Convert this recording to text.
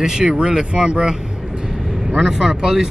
This shit really fun, bro. Running from the police.